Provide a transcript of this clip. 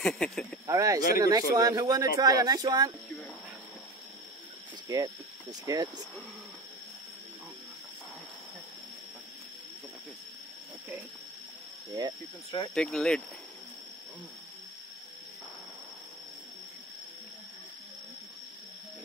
All right, so the next one. Who want to try the next one? Let's get. Let's get. Okay. Yeah. Keep them straight. Take the lid.